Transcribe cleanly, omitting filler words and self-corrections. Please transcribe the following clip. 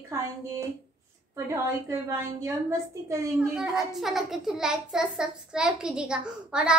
खाएंगे, पढ़ाई करवाएंगे और मस्ती करेंगे। अगर अच्छा लगे तो लाइक और सब्सक्राइब कीजिएगा और।